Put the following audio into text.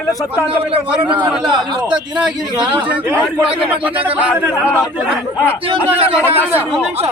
ಸತ್ತ ಅಂತ ಬೇಕಾದ್ರೆ ಫೋನ್ ಮಾಡ್ತೀರಾ ನೀವು? ಅರ್ಧ ದಿನ ಆಗಿದೆ. ಹಾಗೆ ಮಾಡ್ಲಿಕ್ಕಾಗಲ್ಲ. ಪ್ರತಿಯೊಂದು.